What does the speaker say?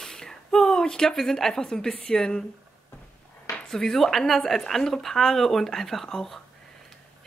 Oh, ich glaube, wir sind einfach so ein bisschen sowieso anders als andere Paare und einfach auch,